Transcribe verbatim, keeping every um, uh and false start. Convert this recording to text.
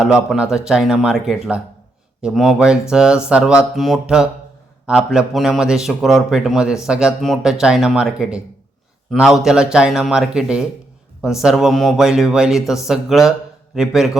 आलो आपण आता चायना मार्केटला. हे मोबाईलचं सर्वात मोठं आपल्या पुण्यामध्ये शुक्रवार पेठमध्ये सगळ्यात मोठं चायना मार्केट आहे. नाव त्याला चायना मार्केट आहे, पण सर्व मोबाईल विबाईल इथं सगळं रिपेअर.